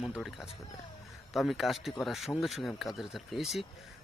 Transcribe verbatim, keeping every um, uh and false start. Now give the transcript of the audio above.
মন্ত্রটি কাজ করবে। তো আমি কাজটি করার সঙ্গে সঙ্গে আমি কাজের রেজাল্ট পেয়েছি।